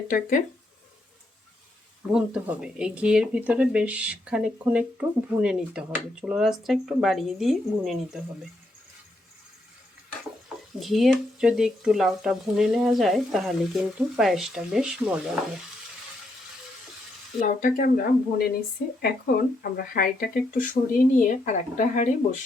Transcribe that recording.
এটাকে ভুনতে হবে। এই ঘিয়ের ভিতরে বেশ খানিকক্ষণ একটু ভুনে নিতে হবে। চুলোর আঁচটা একটু বাড়িয়ে দিয়ে ভুনে নিতে হবে। ঘিয়ে যদি একটু লাউটা ভুনে নেওয়া যায় তাহলে কিন্তু পায়েসটা বেশ মজা হয়। লাউটাকে আমরা ভুনে নিচ্ছি। এখন আমরা হাঁড়িটাকে একটু সরিয়ে নিয়ে আর একটা হাঁড়ি বসিয়ে।